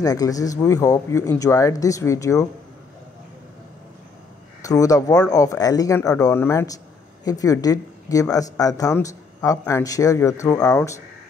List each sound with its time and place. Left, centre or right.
0.0 s speech: centre
4.6 s speech: centre